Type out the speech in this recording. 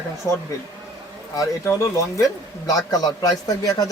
দেখেন short bell, আর এটা হলো long bell, black colour. Price থাকবে।